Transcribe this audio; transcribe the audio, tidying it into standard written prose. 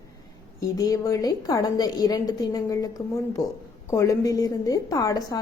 இதேவேளை கடந்த 2 தினங்களுக்கு முன்பு கொழும்பிலிருந்து பாடசாலை.